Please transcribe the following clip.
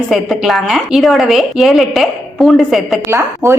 சேர்த்துக்கலாங்க. இதோடவே 7-8 பூண்டு சேர்த்துக்கலாம். ஒரு